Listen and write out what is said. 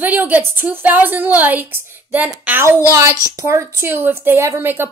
Video gets 2,000 likes, then I'll watch part 2 if they ever make a